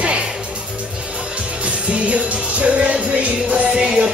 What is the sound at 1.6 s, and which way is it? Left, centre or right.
Music, right.